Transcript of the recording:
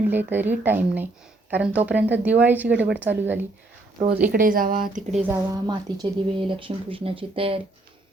म्हणले तरी टाईम नाही, कारण तोपर्यंत दिवाळीची गडबड चालू झाली. रोज इकडे जावा, तिकडे जावा, मातीचे दिवे, लक्ष्मीपूजनाची तयारी.